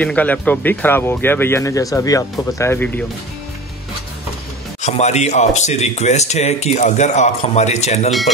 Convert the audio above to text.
इनका लैपटॉप भी ख़राब हो गया भैया ने जैसा अभी आपको बताया वीडियो में। हमारी आपसे रिक्वेस्ट है कि अगर आप हमारे चैनल पर